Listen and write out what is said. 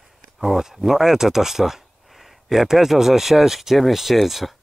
Вот. Но это-то что? И опять возвращаюсь к теме сеянцев.